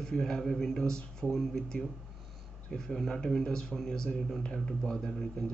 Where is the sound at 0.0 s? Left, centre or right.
Centre.